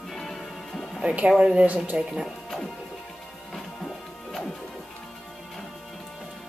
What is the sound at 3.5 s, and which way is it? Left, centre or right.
Music, centre.